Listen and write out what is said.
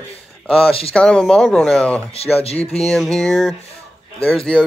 She's kind of a mongrel now. She got GPM here. There's the